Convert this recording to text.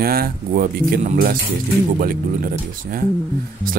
Gue bikin 16 guys, jadi gue balik dulu nih radiusnya. Setelah